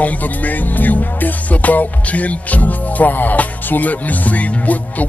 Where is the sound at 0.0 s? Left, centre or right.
Left.